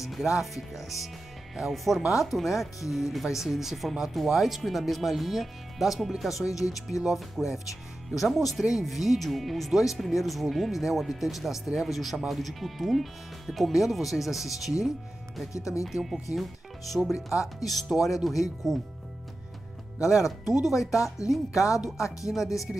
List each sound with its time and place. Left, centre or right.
0.0 s speech: centre
15.5 s speech: left
15.8 s speech: centre
17.1 s speech: left
17.9 s speech: centre
20.2 s speech: centre
20.9 s speech: left
22.7 s speech: centre